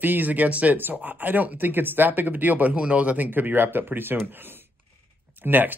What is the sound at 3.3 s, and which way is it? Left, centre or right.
Speech, right.